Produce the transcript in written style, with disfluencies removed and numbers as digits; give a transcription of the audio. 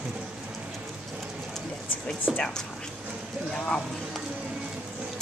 That's good stuff, huh? Yum.